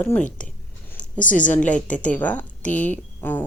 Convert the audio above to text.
मिळते. सीझनला येते तेव्हा ती.